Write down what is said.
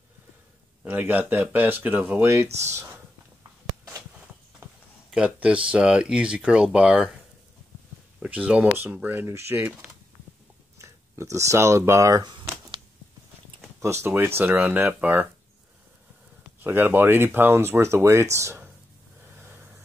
And I got that basket of weights. Got this easy curl bar, which is almost in brand new shape. It's a solid bar, plus the weights that are on that bar. So I got about 80 pounds worth of weights.